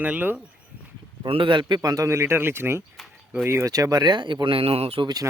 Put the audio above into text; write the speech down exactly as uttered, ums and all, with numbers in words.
నెలలు రెండు కలిపి పంతొమ్మిది లీటర్లు ఇచ్చినాయి. ఇగో ఈ వచ్చే బర్రె ఇప్పుడు నేను చూపించిన.